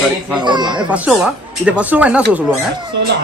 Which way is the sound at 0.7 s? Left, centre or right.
Centre.